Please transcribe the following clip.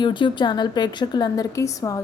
YouTube channel ప్రేక్షకులందరికీ స్వాగతం.